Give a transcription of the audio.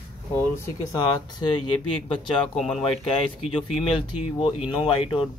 और उसी के साथ ये भी एक बच्चा कॉमन वाइट का है। इसकी जो फीमेल थी वो इनो वाइट और